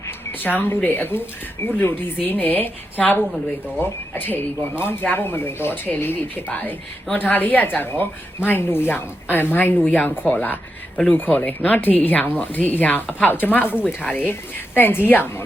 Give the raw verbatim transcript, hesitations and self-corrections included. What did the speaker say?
ရောင်းမှုတွေအခုအခုလိုဒီဈေးနဲ့ရဖို့မလွယ်တော့အထည်တွေပေါ့နော်ရဖို့မလွယ်တော့အထည်လေးတွေဖြစ်ပါတယ်နော်ဒါလေးကကြတော့မိုင်လိုရောင်အဲမိုင်လိုရောင်ခေါ်လားဘယ်လိုခေါ်လဲနော်ဒီအရောင်ပေါ့ဒီအရောင်အဖောက်ကျမအခုဝတ်ထားတယ်တန်ကြီးရောင်ပေါ့။